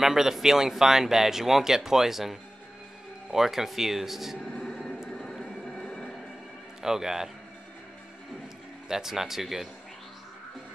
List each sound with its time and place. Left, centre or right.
0.0 s speech: centre
4.5 s music: centre
5.1 s a sound: centre
6.8 s speech: centre
8.8 s speech: centre